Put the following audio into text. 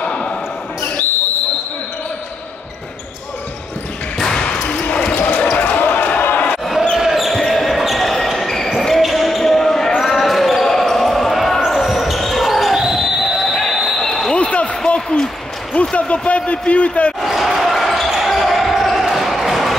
Ustaw spokój! Ustaw do pewnej piły teraz!